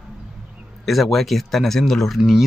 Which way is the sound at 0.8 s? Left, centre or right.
Centre.